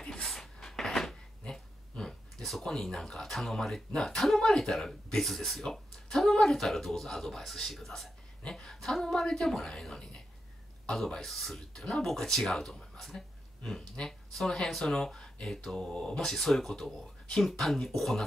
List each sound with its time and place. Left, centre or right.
0.0 s a sound: centre
1.4 s speech: centre
8.4 s speech: centre
11.2 s speech: centre